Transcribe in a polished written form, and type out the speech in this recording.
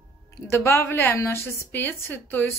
Добавляем наши специи, то есть